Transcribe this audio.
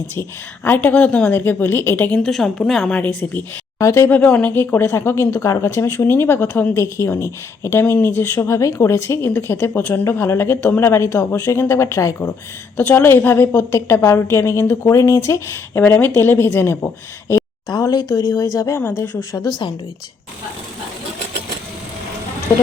আরেকটা কথা তোমাদেরকে বলি, এটা কিন্তু সম্পূর্ণ আমার রেসিপি। হয়তো এইভাবে অনেকেই করে থাকো, কিন্তু কারো কাছে আমি শুনিনি বা কোথাও আমি দেখিও নি। এটা আমি নিজস্বভাবেই করেছি, কিন্তু খেতে প্রচণ্ড ভালো লাগে। তোমরা বাড়িতে অবশ্যই কিন্তু একবার ট্রাই করো। তো চলো, এইভাবে প্রত্যেকটা পাউরুটি আমি কিন্তু করে নিয়েছি। এবার আমি তেলে ভেজে নেব, তাহলেই তৈরি হয়ে যাবে আমাদের সুস্বাদু স্যান্ডউইচ।